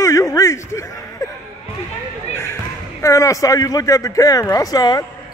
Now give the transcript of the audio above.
You reached. And I saw you look at the camera. I saw it.